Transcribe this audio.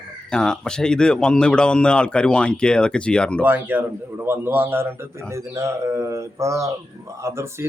പക്ഷേ ഇത് ഇവിടെ വന്ന് ആൾക്കാർ വാങ്ങിക്കുക അതൊക്കെ ചെയ്യാറുണ്ടോ? വാങ്ങിക്കാറുണ്ട്, ഇവിടെ വന്ന് വാങ്ങാറുണ്ട്. പിന്നെ ഇതിന് ഇപ്പൊ അതർ സ്റ്റേറ്റ്.